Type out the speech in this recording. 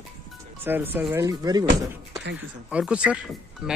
Sir sir very very good sir. Thank you sir. और कुछ sir?